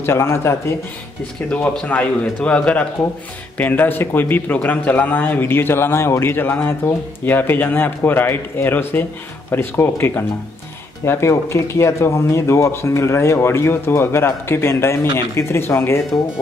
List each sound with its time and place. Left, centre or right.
0.0 s speech: left
1.5 s a man's voice: centre; by 16.0 s left